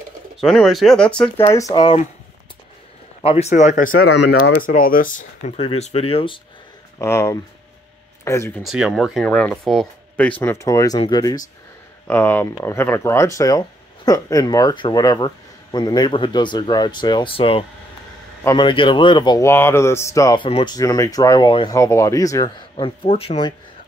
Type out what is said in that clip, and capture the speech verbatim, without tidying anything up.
So anyways, yeah, that's it, guys. Um, obviously, like I said, I'm a novice at all this in previous videos. Um, as you can see, I'm working around a full basement of toys and goodies. Um, I'm having a garage sale in March or whatever, when the neighborhood does their garage sale. So I'm gonna get rid of a lot of this stuff, and which is gonna make drywalling a hell of a lot easier. Unfortunately,